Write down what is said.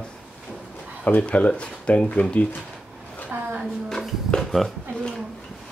How many pallets? 10, 20? I don't know. Huh? I don't know.